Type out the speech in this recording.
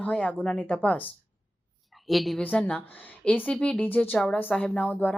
હોય આ ગુનાની તપાસ એ ડિવિઝનના એસીપી ડીજે ચાવડા સાહેબનાઓ દ્વારા.